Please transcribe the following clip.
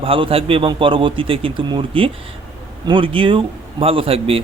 ভালো থাকবে এবং পরবর্তীতে কিন্তু মুরগিও ভালো থাকবে।